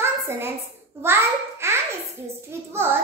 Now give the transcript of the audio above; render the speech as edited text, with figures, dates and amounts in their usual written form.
Consonants, while an is used with words.